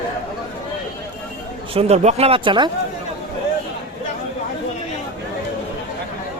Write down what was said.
সুন্দর বকনা বাচ্চা না?